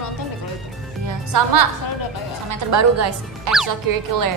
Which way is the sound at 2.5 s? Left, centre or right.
Right.